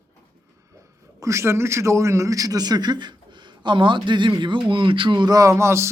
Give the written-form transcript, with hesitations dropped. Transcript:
Kuşların üçü de oyunlu, üçü de sökük. Ama dediğim gibi uçuramazsın.